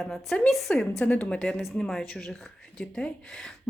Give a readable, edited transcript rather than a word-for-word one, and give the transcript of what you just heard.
Це мій син, це не думайте, я не знімаю чужих дітей.